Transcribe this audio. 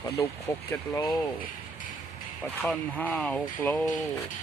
ปลาดุก6-7 โล ปลาช่อน5-6 โล